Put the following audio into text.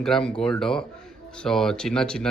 Gram gold. So ಚಿನ್ನ ಚಿನ್ನ.